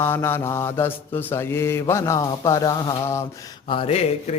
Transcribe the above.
ననాదస్తు స ఏవ నాపరః. హరే.